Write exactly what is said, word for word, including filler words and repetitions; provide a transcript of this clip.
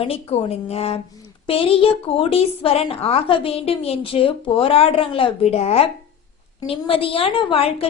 கவனிக்கணுங்க. பெரிய கோடீஸ்வரன் ஆக வேண்டும் என்று போராடுறவங்களை விட நிம்மதியான வாழ்க்கை.